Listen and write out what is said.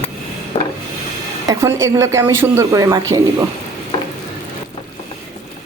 এখন এগুলোকে আমি সুন্দর করে মাখিয়ে নিব।